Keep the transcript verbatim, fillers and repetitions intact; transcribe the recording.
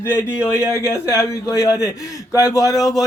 Ready হইয়া গেছে। আমি কই আরে, কয় বড়।